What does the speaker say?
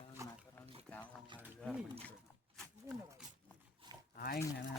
ஆயங்க.